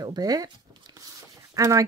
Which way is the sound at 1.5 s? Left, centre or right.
Right.